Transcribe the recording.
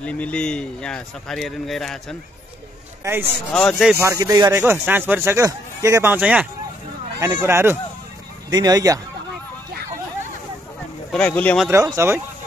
मिली यहाँ सफारी हेर्न गइरहेका छन्। गाइस अब चाहिँ फर्किँदै गरेको, साँझ परिसक्यो। के के पाउँछ यहाँ खानेकुराहरू दिने है क्या? पुरा गुलियो मात्रै हो सबै।